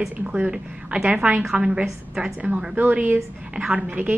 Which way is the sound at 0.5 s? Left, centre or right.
Centre.